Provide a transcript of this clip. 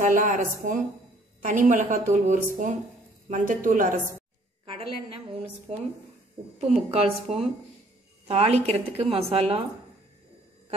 மசாலா அரை ஸ்பூன், தனி மிளகாத்தூள் 1 ஸ்பூன், மஞ்சத்தூள் அரை ஸ்பூன், கடலெண்ணெய் 3 ஸ்பூன், உப்பு 3/4 ஸ்பூன், தாளிக்கிறதுக்கு மசாலா.